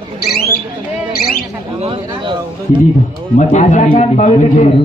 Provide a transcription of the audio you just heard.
ಇದೀಗ ಮತ್ತೆ ಬಾಷಾಖಾನ್ ಬಾವಿಕಟ್ಟೆ.